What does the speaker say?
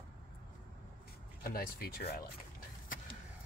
A nice feature, I like it.